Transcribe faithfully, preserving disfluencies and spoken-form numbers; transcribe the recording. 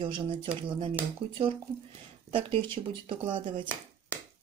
Я уже натерла на мелкую терку, так легче будет укладывать.